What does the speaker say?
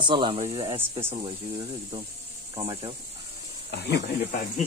असल हाम्रो यो स्पेसल भइसकेको छ एकदम टमाटर। भाइले पानी।